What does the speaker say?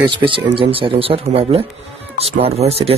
Speech engine ছেটিংছত সোমাই পেলাই smart voice তেতিয়া।